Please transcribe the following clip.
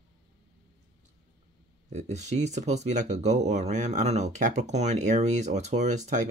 Is she supposed to be like a goat or a ram? I don't know. Capricorn, Aries, or Taurus type